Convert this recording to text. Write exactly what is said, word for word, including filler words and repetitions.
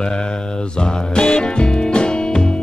As I.